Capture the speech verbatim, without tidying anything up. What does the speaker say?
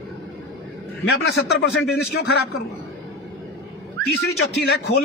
मैं अपना सत्तर परसेंट बिजनेस क्यों खराब करूंगा? तीसरी चौथी लेग खोल।